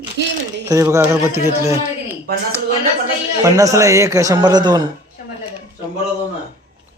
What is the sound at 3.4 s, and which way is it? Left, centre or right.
Speech, centre.